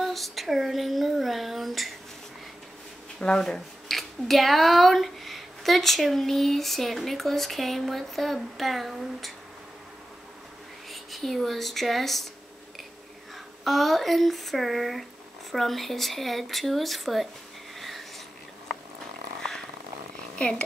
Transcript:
Turning around. Louder. Down the chimney, St. Nicholas came with a bound. He was dressed all in fur from his head to his foot, and